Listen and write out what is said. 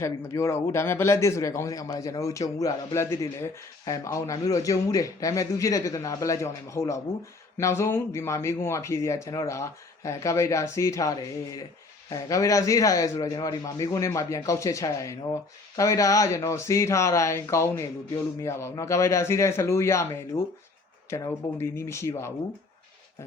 ထပ်ပြီးမပြောတော့ဘူး။ဒါပေမဲ့ပလက်တစ်ဆိုတဲ့ခေါင်းစဉ်အောက်မှာလည်းကျွန်တော်တို့ကြုံမှုတာတော့ပလက်တစ်တွေလည်းမအောင်တာမျိုးတော့ကြုံမှုတယ်ဒါပေမဲ့သူဖြစ်တဲ့ပြဿနာပလက်ကြောင့်လည်းမဟုတ်တော့ဘူး။နောက်ဆုံးဒီမှာမေးခွန်းကဖြေစရာကျွန်တော်ဒါကာဘိတာဆေးထားတယ်တဲ့။ကာဘိတာဆေးထားရဲဆိုတော့ကျွန်တော်ဒီမှာမေးခွန်းထဲမှာပြန်ကောက်ချက်ချရရင်တော့ကာဘိတာကကျွန်တော်ဆေးထားတိုင်းကောင်းတယ်လို့ပြောလို့မရပါဘူးနော်ကာဘိတာဆေးတိုင်းစလို့ရမယ်လို့ကျွန်တော်ပုံတည်နည်းမရှိပါဘူး။